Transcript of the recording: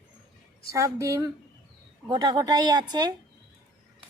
সব ডিম গোটা গোটাই আছে।